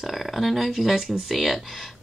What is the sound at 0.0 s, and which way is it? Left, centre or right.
Speech, centre.